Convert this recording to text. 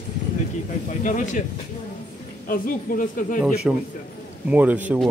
Такий хай-фай. Короче, а звук, можно сказать, В общем, море всего.